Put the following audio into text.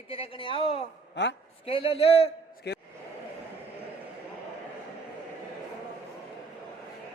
ಕಣೆ ಯಾವ? ಹಾ. ಸ್ಕೇಲಲ್ಲಿ. ಸ್ಕೇಲ್.